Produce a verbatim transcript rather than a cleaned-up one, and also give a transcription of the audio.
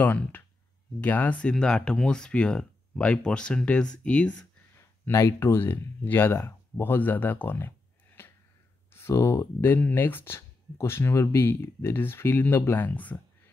Gas in the atmosphere by percentage is nitrogen. ज़्यादा, बहुत ज़्यादा कौन है? So then next question number B, that is fill in the blanks.